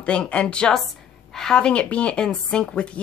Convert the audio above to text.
And just having it be in sync with you.